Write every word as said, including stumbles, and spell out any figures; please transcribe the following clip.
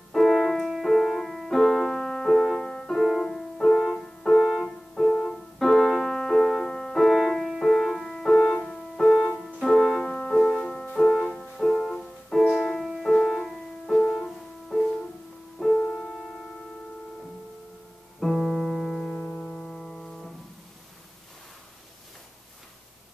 (no speech)